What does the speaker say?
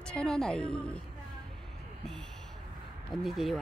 1,000원 아이. 네, 언니들이.